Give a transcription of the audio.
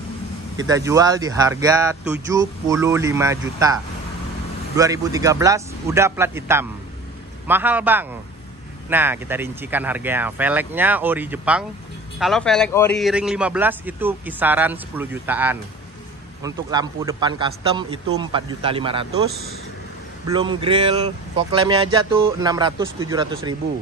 Kita jual di harga 75 juta. 2013 udah plat hitam. Mahal bang. Nah, kita rincikan harganya. Velgnya ori Jepang. Kalau velg ori ring 15 itu kisaran 10 jutaan. Untuk lampu depan custom itu 4.500.000. Belum grill, fog lampnya aja tuh 600-700 ribu.